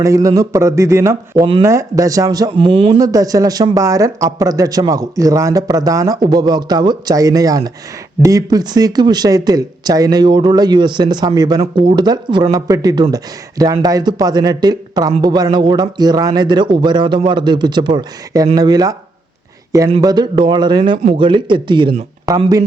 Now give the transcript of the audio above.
വിപണിയിൽ നിന്ന് പ്രതിദിനം 1.3 ദശലക്ഷം ബാരൽ അപ്രത്യക്ഷമാകും. ഇറാന്റെ പ്രധാന ഉപഭോക്താവ് ചൈനയാണ്. ഡീപ്സീക്ക് വിഷയത്തിൽ ചൈനയോടുള്ള യുഎസിന്റെ സമീപനം കൂടുതൽ വ്രണപ്പെട്ടിട്ടുണ്ട്. 2018-ൽ ട്രംപ് ഭരണകൂടം ഇറാനെതിരെ ഉപരോധം വർദ്ധിപ്പിച്ചപ്പോൾ എണ്ണവില $80-ന് മുകളിൽ എത്തിയിരുന്നു. ട്രംപിന്റെ.